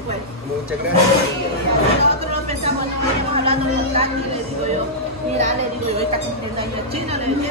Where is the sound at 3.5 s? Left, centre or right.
Centre.